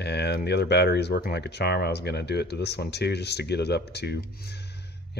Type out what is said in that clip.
And the other battery is working like a charm. I was going to do it to this one too, just to get it up to, you